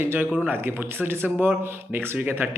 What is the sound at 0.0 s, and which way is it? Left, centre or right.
A man's voice, right.